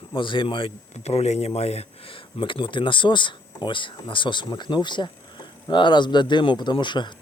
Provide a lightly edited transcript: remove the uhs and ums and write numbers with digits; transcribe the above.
Мозги мають, управління має вмикнути насос. Ось, насос вмикнувся. Зараз буде диму, тому що.